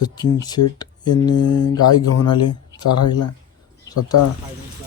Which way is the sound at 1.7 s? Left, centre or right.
Left.